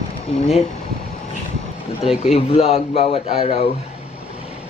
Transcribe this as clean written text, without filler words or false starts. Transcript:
Init. Na-try ko i-vlog bawat araw.